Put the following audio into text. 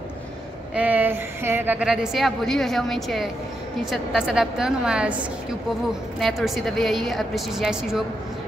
Agradecer a Bolívia, realmente a gente está se adaptando, mas que o povo, né, a torcida veio aí a prestigiar esse jogo.